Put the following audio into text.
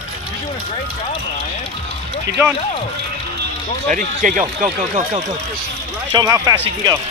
You're doing a great job, Ryan. Keep going. Ready? Okay, go, go, go, go, go, go. Show them how fast you can go.